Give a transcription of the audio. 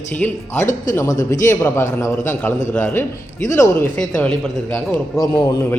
நிகழ்ச்சியில் அடுத்து நமது விஜயபிரபாகரன் அவர் தான் கலந்துக்கிறாரு. இதில் ஒரு விஷயத்தை வெளிப்படுத்தியிருக்காங்க. ஒரு ப்ரோமோ ஒன்று.